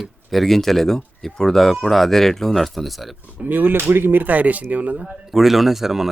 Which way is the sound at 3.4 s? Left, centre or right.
Right.